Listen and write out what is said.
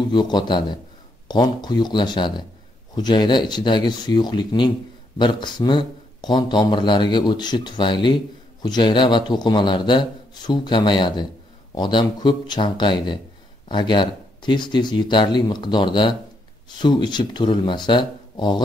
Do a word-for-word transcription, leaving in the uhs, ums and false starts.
Yo'qotadi, qon quyuqlashadi. Hujayra ichidagi suyuqlikning bir qismi qon tomirlariga o'tishi tufayli hujayra va to'qimalarda suv kamayadi. Odam ko'p chanqaydi. Agar tez-tez yetarli miqdorda suv ichib turilmasa, og'ir.